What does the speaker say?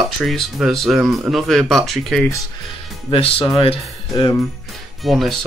Batteries. There's another battery case this side, one this